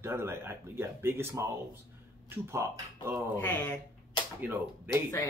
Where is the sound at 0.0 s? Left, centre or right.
Right.